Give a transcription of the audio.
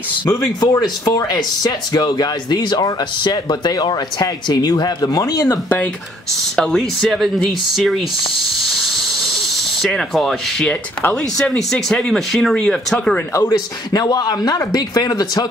Moving forward as far as sets go, guys, these aren't a set, but they are a tag team. You have the Money in the Bank Elite 70 Series Santa Claus shit. Elite 76 Heavy Machinery, you have Tucker and Otis. Now, while I'm not a big fan of the Tucker